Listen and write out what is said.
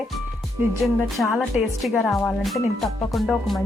నిజంగా చాలా టేస్టీగా రావాలంటే నేను తప్పకుండా ఒక మంచి